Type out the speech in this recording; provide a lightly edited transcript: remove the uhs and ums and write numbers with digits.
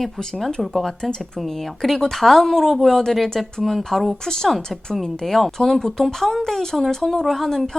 보시면 좋을 것 같은 제품이에요. 그리고 다음으로 보여드릴 제품은 바로 쿠션 제품인데요. 저는 보통 파운데이션을 선호를 하는